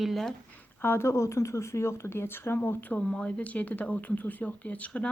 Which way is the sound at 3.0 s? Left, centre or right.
Left.